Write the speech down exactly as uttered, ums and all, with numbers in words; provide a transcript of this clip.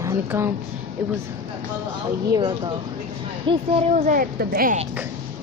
Honeycomb. It was a year ago. He said it was at the back.